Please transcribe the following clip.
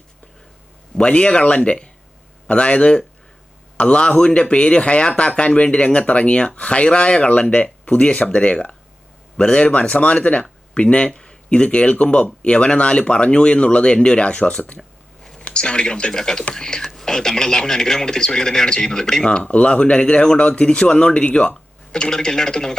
വലിയ കള്ളന്റെ, അതായത് അള്ളാഹുവിന്റെ പേര് ഹയാത്താക്കാൻ വേണ്ടി രംഗത്തിറങ്ങിയ ഹൈറായ കള്ളന്റെ പുതിയ ശബ്ദരേഖ. വെറുതെ ഒരു മനസ്സമാനത്തിനാ. പിന്നെ ഇത് കേൾക്കുമ്പം യവന നാല് പറഞ്ഞു എന്നുള്ളത് എന്റെ ഒരു ആശ്വാസത്തിന്. അസ്സലാമു അലൈക്കും വറഹ്മത്തുള്ളാഹി വബറകാതുഹു. നമ്മൾ അള്ളാഹുവിന്റെ അനുഗ്രഹം കൊണ്ട് തിരിച്ചു വരിക തന്നെയാണ് ചെയ്യുന്നത്. ഇവിടെ അള്ളാഹുവിന്റെ അനുഗ്രഹം കൊണ്ട് അവൻ തിരിച്ചു വന്നുകൊണ്ടിരിക്കുക. ജ്വല്ലറിക്ക് എല്ലായിടത്തും നമുക്ക്.